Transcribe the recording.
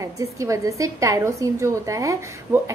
जिसकी वजह से टायरोसिन जो होता है वो।